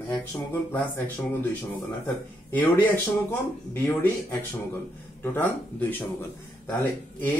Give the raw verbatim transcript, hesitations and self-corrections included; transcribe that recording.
এক সমকোণ প্লাস এক সমকোণ দুই সমকোণ, অর্থাৎ এওডি এক সমকোণ, বিওডি এক সমকোণ, টোটাল দুই সমকোণ। তাহলে এ।